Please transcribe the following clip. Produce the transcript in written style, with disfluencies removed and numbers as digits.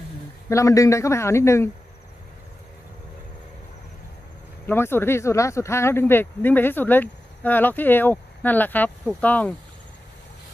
เวลามันดึงเดินเข้าไปหานิดนึง ระวังสุดพี่สุดแล้วสุดทางแล้วดึงเบรกดึงเบรกให้สุดเลยเออล็อกที่เอวนั่นแหละครับ ถูกต้อง